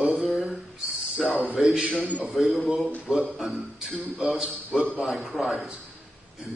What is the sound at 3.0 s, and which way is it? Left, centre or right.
Speech, centre.